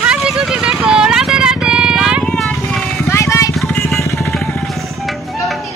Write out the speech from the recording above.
হাসি খুশি দেখো। Radhe Radhe, bye bye.